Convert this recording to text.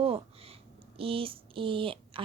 이